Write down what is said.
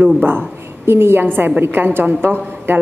Global. Ini yang saya berikan contoh.